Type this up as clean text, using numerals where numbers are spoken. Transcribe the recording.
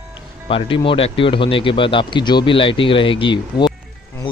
Party mode activate होने के बाद आपकी जो भी लाइटिंग रहेगी वो।